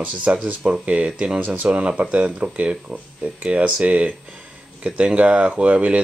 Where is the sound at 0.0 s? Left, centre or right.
Right.